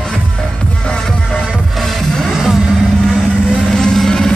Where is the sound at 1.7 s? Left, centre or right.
Centre.